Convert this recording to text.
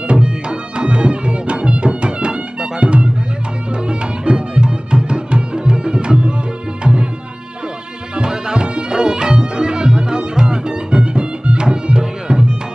Bapak.